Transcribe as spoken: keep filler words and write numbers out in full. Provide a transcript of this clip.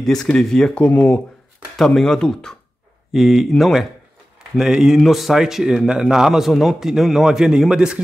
Descrevia como tamanho adulto. E não é. Né? E no site, na, na Amazon, não, não, não havia nenhuma descrição.